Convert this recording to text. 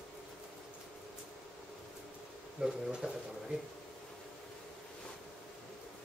Lo tendremos que hacer también aquí.